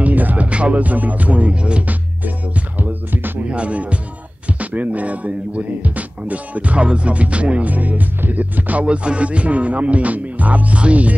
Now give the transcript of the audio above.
It's the colors in between. It's those colors in between. You haven't been there, then you wouldn't understand the colors in between. It's the colors in between. I mean, I've seen.